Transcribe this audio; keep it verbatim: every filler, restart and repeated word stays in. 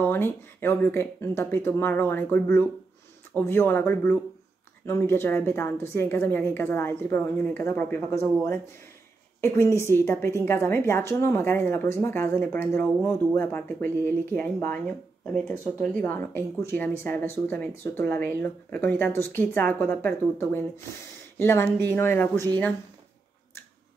È ovvio che un tappeto marrone col blu o viola col blu non mi piacerebbe tanto, sia in casa mia che in casa d'altri, però ognuno in casa propria fa cosa vuole. E quindi sì, i tappeti in casa a me piacciono, magari nella prossima casa ne prenderò uno o due, a parte quelli lì che ha in bagno, da mettere sotto il divano, e in cucina mi serve assolutamente sotto il lavello, perché ogni tanto schizza acqua dappertutto, quindi il lavandino nella cucina.